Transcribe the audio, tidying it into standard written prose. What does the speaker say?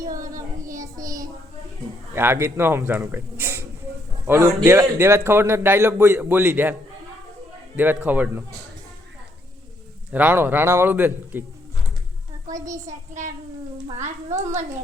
રમીએ છે. આ ગીત નો સમજાણું કઈ. ઓલું દેવાયત ખવડનો એક ડાયલોગ બોલી દે હાલ. દેવાયત ખવડનો રાણો, રાણા વાળું બેલ કી. કોઈ દી સકલા બહાર ન મને.